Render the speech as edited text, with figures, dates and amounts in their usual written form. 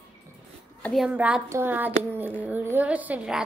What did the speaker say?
अभी हम रात बना देंगे वीडियो से रात।